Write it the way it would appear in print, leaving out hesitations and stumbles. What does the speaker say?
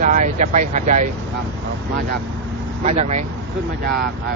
จะไปหาดใหญ่ ครับมาจาก มาจากไหน ขึ้นมาจาก